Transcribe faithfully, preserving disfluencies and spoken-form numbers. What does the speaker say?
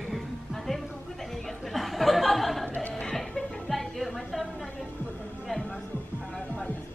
Ah, tapi buku-buku tak nyanyi kat sekolah. Tak nyanyi. Tak ada. Macam Najwa sebut tadi kan, masuk uh, banyak.